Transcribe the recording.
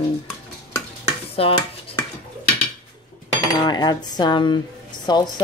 Soft. Now I add some salsa.